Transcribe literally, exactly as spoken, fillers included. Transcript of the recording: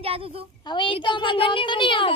જાતું તું. હવે એ તો અમને નામ તો નહીં આવડતું.